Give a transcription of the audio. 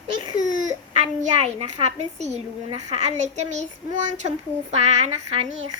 นี่คืออันใหญ่นะคะ เป็นสีรุ้งนะคะ อันเล็กจะมีม่วงชมพูฟ้านะคะนี่ค่ะ